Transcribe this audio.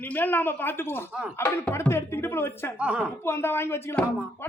இனிமேல் நாம பாத்துக்குவோம் அப்படின்னு படத்தை எடுத்து இடுப்புல வச்சேன். உப்பு வந்தா வாங்கி வச்சுக்கலாம்.